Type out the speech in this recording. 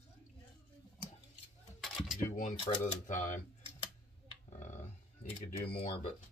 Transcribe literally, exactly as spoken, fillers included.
Do one fret at a time. Uh, you could do more, but